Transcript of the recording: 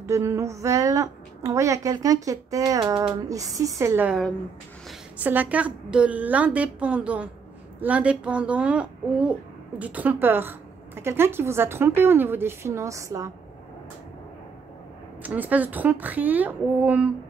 De nouvelles. On voit, il y a quelqu'un qui était ici, c'est la carte de l'indépendant. L'indépendant ou du trompeur. Il y a quelqu'un qui vous a trompé au niveau des finances, là. Une espèce de tromperie ou...